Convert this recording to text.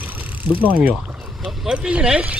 บึกน้อยมีเหรอ เฮ้ย พี่อยู่ไหน